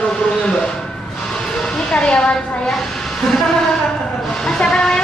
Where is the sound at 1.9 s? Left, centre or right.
Left.